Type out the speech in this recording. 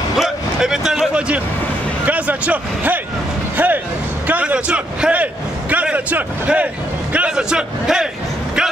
Et maintenant, il faut dire Kazachok, hey, hey, Kazachok, hey, Kazachok, hey, Kazachok, hey.